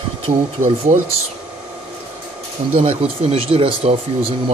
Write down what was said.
to 12 volts, and then I could finish the rest off using